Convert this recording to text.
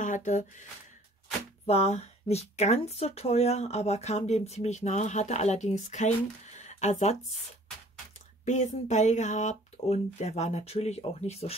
Hatte, war nicht ganz so teuer, aber kam dem ziemlich nah, hatte allerdings keinen Ersatzbesen bei gehabt und der war natürlich auch nicht so